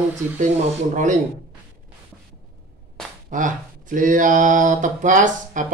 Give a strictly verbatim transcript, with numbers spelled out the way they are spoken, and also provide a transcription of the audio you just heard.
chipping maupun rolling. Ah, saya tebas.